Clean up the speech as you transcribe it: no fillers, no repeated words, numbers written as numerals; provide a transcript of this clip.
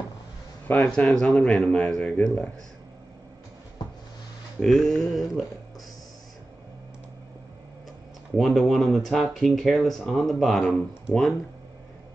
5 times on the randomizer. Good luck. Good luck. 1 to 1 on the top, King Careless on the bottom. 1,